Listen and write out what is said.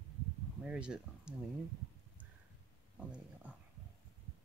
Where is it? There we go. Oh, there you are.